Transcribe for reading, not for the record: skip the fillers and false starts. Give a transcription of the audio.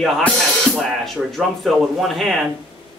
A hi-hat splash or a drum fill with one hand.